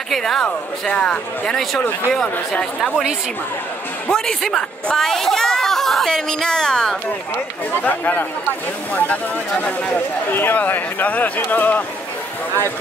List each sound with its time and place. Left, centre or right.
0.1 s speech: centre
1.5 s speech: centre
4.1 s speech: centre
7.7 s a man's voice: left